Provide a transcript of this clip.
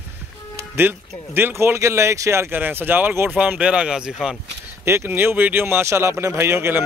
दिल दिल खोल के लाइक शेयर करें। सजावल गोट फार्म डेरा गाजी खान, एक न्यू वीडियो माशाल्लाह अपने भाइयों के लिए।